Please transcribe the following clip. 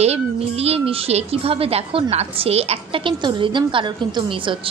মিলিয়ে মিশিয়ে কিভাবে দেখো নাচছে, একটা কিন্তু রিদম কারোর কিন্তু মিস হচ্ছে।